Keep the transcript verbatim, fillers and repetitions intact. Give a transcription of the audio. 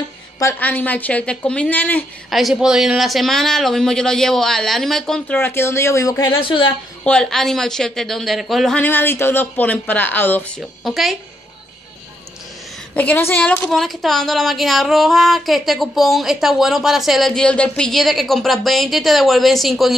Para el Animal Shelter con mis nenes. A ver si puedo ir en la semana. Lo mismo yo lo llevo al Animal Control aquí donde yo vivo, que es en la ciudad, o al Animal Shelter donde recogen los animalitos y los ponen para adopción, ¿ok? Les quiero enseñar los cupones que está dando la máquina roja. Que este cupón está bueno para hacer el deal del P G, de que compras veinte y te devuelven cinco en